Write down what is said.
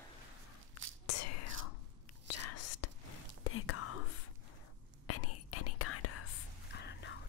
To just take off any kind of, I don't know.